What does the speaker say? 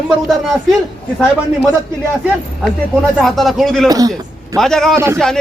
100 उदाहरणं असतील की साहेबांनी मदत केली असेल आणि ते कोणाच्या हाताला कळू दिलं नसेल. माझ्या गावात असे अनेक.